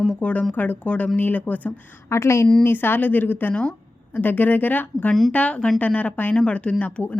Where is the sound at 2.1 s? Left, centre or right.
Left.